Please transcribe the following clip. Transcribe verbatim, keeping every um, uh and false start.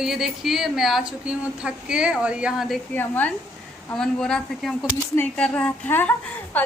ये देखिए मैं आ चुकी हूँ थक के, और यहाँ देखिए अमन अमन बोल रहा था कि हमको मिस नहीं कर रहा था। और।